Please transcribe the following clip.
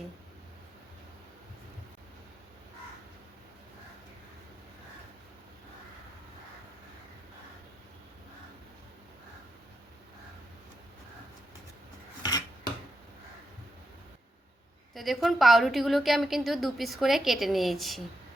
তো দেখুন, পাউরুটিগুলোকে আমি কিন্তু দু পিস করে কেটে নিয়েছি।